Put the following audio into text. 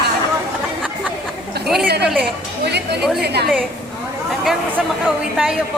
Ulit-ulit. Ulit-ulit. Ulit-ulit. Hanggang sa makauwi tayo.